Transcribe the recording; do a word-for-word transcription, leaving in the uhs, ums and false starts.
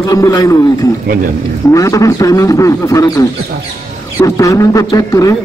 लंबी लाइन हो गई थी। यहाँ तो कुछ टाइमिंग पे उसका फर्क है, उस टाइमिंग को चेक करें।